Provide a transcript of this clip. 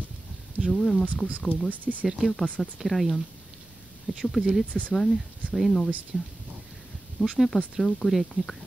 Живу я в Московской области, Сергиево-Посадский район. Хочу поделиться с вами своей новостью. Муж мне построил курятник.